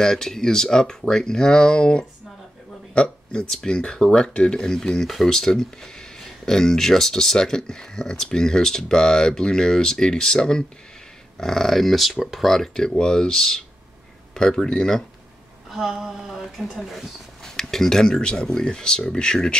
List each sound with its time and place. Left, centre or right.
0.0 s speech: centre
15.7 s speech: centre
17.4 s speech: centre